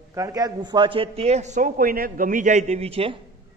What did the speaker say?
કારણ કે આ ગુફા છે તે સૌ કોઈને ગમી જાય તેવી છે.